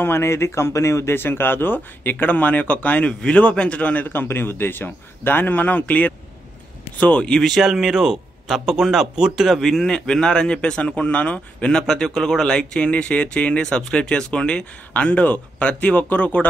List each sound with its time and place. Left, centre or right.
0.0 s speech: left
1.1 s speech: left; by 7.4 s centre
7.4 s speech: centre; by 16.4 s left